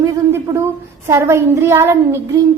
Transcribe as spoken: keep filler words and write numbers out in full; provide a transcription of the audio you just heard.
మీద ఉంది ఇప్పుడు? సర్వ ఇంద్రియాలను నిగ్రహించి.